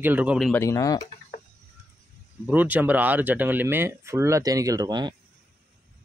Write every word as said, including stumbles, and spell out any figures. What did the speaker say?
இருக்கும் அப்படின்னு பார்த்தீங்கன்னா ப்ரூட் சேம்பர் ஆறு சட்டங்கள்லையுமே ஃபுல்லாக தேனீக்கள் இருக்கும்.